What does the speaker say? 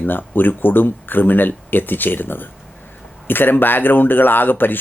ഒരു കൊടും ക്രിമിനൽ എത്തിച്ചേരുന്നത്. ഇത്തരം ബാക്ക്ഗ്രൗണ്ടുകളാകെ.